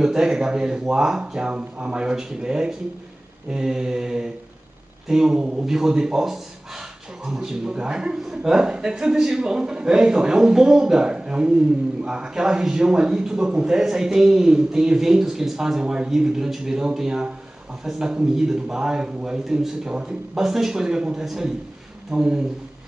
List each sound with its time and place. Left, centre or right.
0.0 s a man's voice: centre